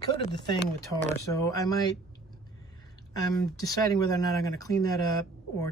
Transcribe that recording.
Coated the thing with tar, so I'm deciding whether or not I'm going to clean that up or